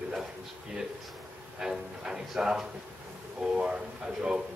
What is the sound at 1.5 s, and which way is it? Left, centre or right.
A man's voice, centre.